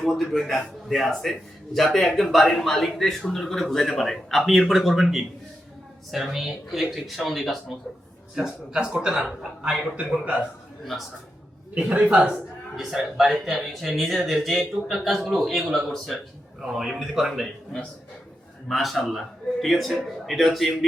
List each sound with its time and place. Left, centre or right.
0.1 s a man's voice: centre
10.0 s a man's voice: centre
11.7 s a man's voice: right
12.7 s a man's voice: centre
18.7 s a man's voice: centre